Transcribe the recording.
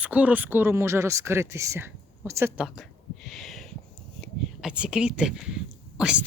Скоро-скоро може розкритися. Оце так. А ці квіти ось.